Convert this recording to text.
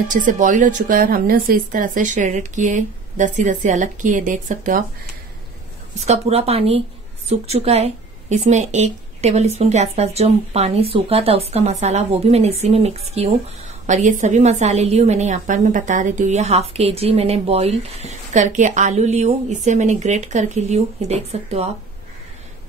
अच्छे से बॉईल हो चुका है और हमने उसे इस तरह से श्रेडेड किए, दसी दसी अलग किए, देख सकते हो आप। उसका पूरा पानी सूख चुका है। इसमें 1 टेबल स्पून के आसपास जो पानी सूखा था उसका मसाला वो भी मैंने इसी में मिक्स की हूँ। और ये सभी मसाले ली हूँ मैंने यहाँ पर, मैं बता देती हूँ। ये ½ kg मैंने बॉईल करके आलू ली हूँ, इसे मैंने ग्रेट करके ली हूँ, ये देख सकते हो आप।